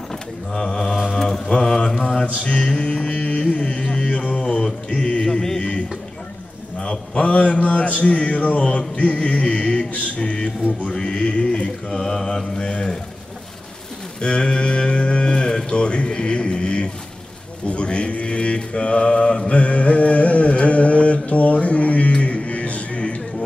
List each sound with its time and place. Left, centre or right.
0.1 s mantra: centre
2.4 s mantra: left
3.4 s a sound: left
4.9 s mantra: left
5.6 s a sound: left
7.2 s speech: left
11.0 s mantra: left
14.2 s livestock: left
17.6 s mantra: left